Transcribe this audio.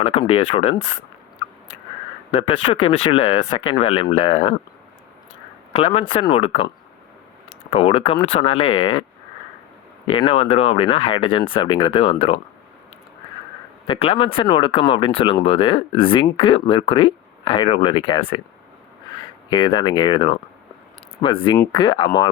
வணக்கம் dear students. இந்த +2 கெமிஸ்ட்ரியில் second வேல்யூமில் கிளமன்சன் ஒடுக்கம். இப்போ ஒடுக்கம்னு சொன்னாலே என்ன வந்துடும் அப்படின்னா ஹைட்ரஜன்ஸ் அப்படிங்கிறது வந்துடும். இந்த கிளமன்சன் ஒடுக்கம் அப்படின்னு சொல்லும்போது zinc, mercury, hydrochloric acid இதுதான் நீங்கள் எழுதணும். இப்போ ஜிங்க்கு.